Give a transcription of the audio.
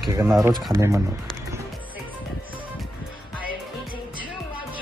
Kena roj khane manu.